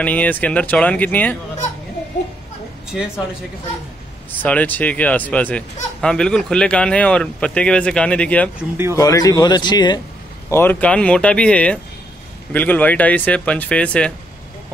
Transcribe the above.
नहीं है इसके अंदर। चौड़ान कितनी है? 6, 6.5 के करीब है। 6.5 के आसपास है। हाँ बिल्कुल खुले कान है और पत्ते के वजह से कान है। देखिए आप, क्वालिटी बहुत अच्छी है और कान मोटा भी है, बिल्कुल वाइट आइस है, पंच फेस है।